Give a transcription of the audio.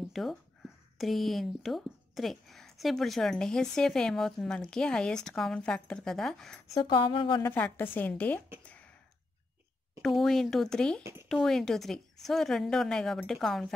Into 3 into 3. So ఇప్పుడు చూడండి, HCF ఏమవుతుంది మనకి? Highest common factor కదా. సో కామన్గా ఉన్న ఫ్యాక్టర్స్ ఏంటి? 2 into 3, 2 into 3. So రెండు ఉన్నాయి కాబట్టి కామన్.